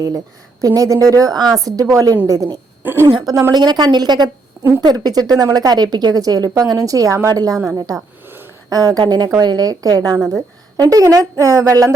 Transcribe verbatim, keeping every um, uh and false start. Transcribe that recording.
പിന്നെ ഇതിന്റെ ഒരു ആസിഡ് പോലെ ഉണ്ട് ഇതിന്. അപ്പം നമ്മളിങ്ങനെ കണ്ണിലേക്കൊക്കെ തെറിപ്പിച്ചിട്ട് നമ്മൾ കരയിപ്പിക്കുകയൊക്കെ ചെയ്യുമല്ലോ. ഇപ്പം അങ്ങനെയൊന്നും ചെയ്യാൻ പാടില്ല എന്നാണ് കേട്ടോ. കണ്ണിനൊക്കെ വലിയ കേടാണത്. എന്നിട്ട് ഇങ്ങനെ വെള്ളം.